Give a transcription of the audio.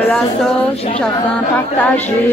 La du jardin partagé.